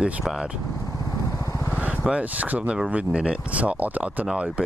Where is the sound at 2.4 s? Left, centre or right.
Right.